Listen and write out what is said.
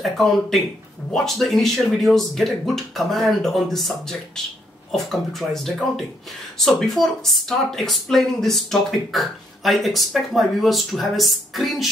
Accounting. Watch the initial videos, get a good command on this subject of computerized accounting. So before start explaining this topic, I expect my viewers to have a screenshot.